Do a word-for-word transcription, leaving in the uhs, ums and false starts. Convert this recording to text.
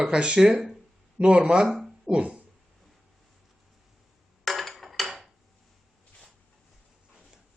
Kaşığı normal un.